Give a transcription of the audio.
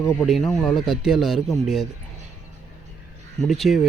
போட்டிங்கன்னா உங்களால் கத்தியால் அறுக்க முடியாது, முடிச்சே.